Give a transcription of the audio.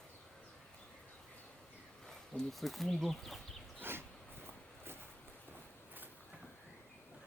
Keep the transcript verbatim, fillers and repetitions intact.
Одну секунду.